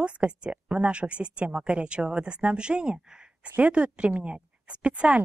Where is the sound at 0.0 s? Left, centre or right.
Right.